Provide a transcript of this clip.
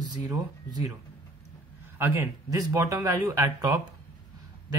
0 0. Again, this bottom value at top, then.